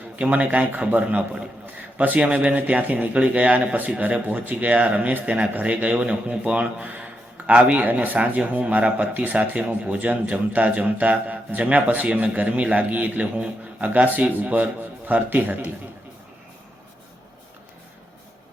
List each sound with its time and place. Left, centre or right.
0.2 s a man's voice: right